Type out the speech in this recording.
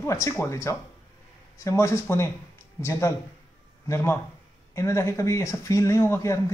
तो अच्छे कॉलेज जाओ, सिम्बायोसिस पुणे, जिंदल, निरमा, इनमें जाके कभी ऐसा फील नहीं होगा कि यार हम।